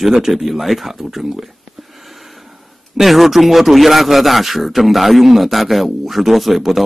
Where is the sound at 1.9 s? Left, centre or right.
Centre.